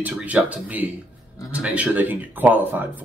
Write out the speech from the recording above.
To reach out to me to make sure they can get qualified for.